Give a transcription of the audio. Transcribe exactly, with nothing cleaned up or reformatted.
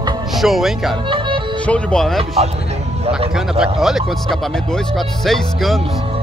Show, hein, cara? Show de bola, né, bicho? Bacana pra... Olha quanto escapamento, dois, quatro, seis canos.